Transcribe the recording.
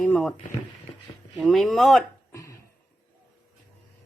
ไม่หมด ยังไม่หมด